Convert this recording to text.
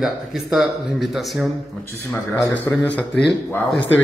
Aquí está la invitación. Muchísimas gracias. A los premios Atril. Wow. Este